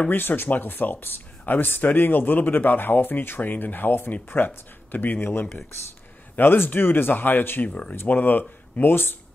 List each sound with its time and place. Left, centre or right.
0.1 s a man's voice: left
4.9 s a man's voice: left
5.2 s a man's voice: left
7.6 s a man's voice: left